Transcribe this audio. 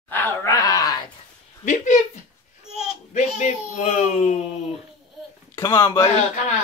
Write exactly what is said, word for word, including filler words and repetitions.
All right. Beep, beep. Beep, beep. Whoa. Come on, buddy. Uh, come on.